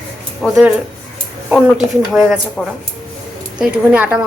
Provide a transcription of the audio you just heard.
ওদের অন্য টিফিন হয়ে গেছে করা, তো এইটুকুনি আটা।